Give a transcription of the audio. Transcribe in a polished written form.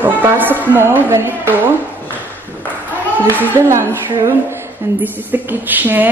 Pagpasok mo, ganito. This is the lunchroom and this is the kitchen.